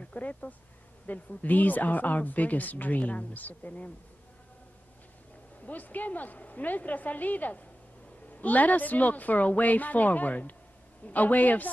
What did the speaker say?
These are our biggest dreams. Let us look for a way forward, a way of